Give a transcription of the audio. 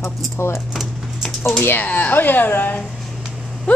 Help him pull it. Oh yeah. Oh yeah, Ryan.